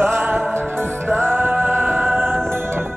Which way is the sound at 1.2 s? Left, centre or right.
Right.